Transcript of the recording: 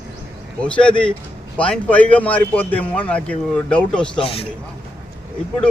బహుశా అది 0.5గా మారిపోద్దేమో నాకు డౌట్ వస్తూ ఉంది. ఇప్పుడు.